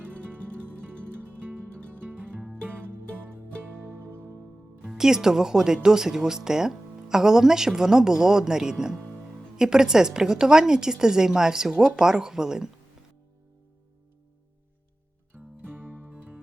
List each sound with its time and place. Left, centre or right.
0.2 s music: right
4.9 s speech: centre
15.3 s music: right